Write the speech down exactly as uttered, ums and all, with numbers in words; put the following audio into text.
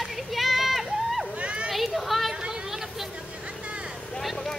Siap. I need to hide. One of them.